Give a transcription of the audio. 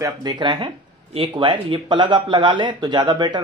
आप देख रहे हैं एक वायर, ये प्लग आप लगा लें तो ज़्यादा बेटर।